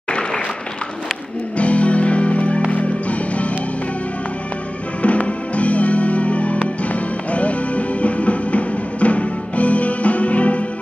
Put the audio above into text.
(no speech)